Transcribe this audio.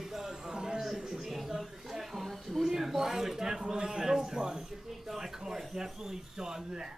Car 6 is done. Car 2 is Who needed done. You were definitely faster. Nobody. My car definitely done that.